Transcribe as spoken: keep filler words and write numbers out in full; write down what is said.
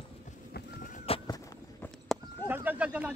चल चल चल चल।